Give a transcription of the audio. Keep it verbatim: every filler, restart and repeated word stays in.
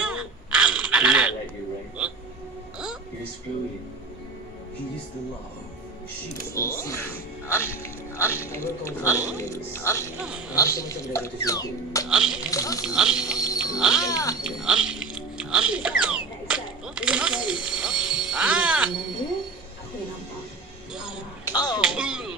You know I like you, right? You're exploding. He is the love. She's the seeking. I welcome for days. I rasa macam dah jatuh cinta. Every day. Please lah, nak accept. Really sorry. Bila aku pandang dia, aku boleh nampak arah.